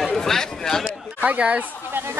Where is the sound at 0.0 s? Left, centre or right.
Centre.